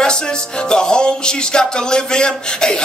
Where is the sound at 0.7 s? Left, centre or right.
Left.